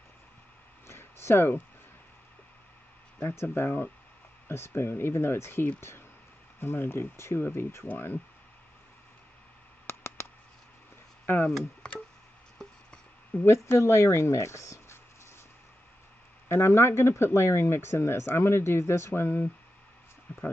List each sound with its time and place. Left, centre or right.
0.8 s a sound: left
3.2 s speech: left
9.8 s a sound: left
11.8 s tick: centre
13.5 s speech: left
16.4 s speech: left
20.3 s speech: left